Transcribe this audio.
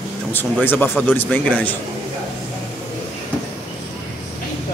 Então são dois abafadores bem grandes.